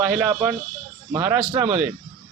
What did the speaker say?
पाहिलं आपण महाराष्ट्रामध्ये.